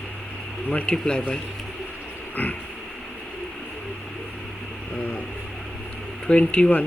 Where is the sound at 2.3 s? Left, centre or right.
Left.